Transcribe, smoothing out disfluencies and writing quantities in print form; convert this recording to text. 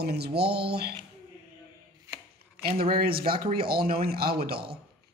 Solomon's Wall. And the rare is Valkyrie All-Knowing Awadal.